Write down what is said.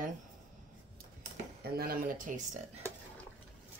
And then I'm going to taste it.